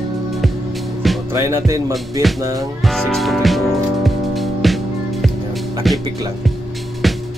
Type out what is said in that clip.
So, try natin mag-beat ng 642. Ayan, lucky pick lang.